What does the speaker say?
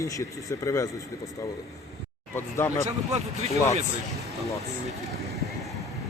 Інші це все привезли сюди, поставили. Потсдамер Александр Плац тут 3 Плац. километра еще. Плац. Будем идти.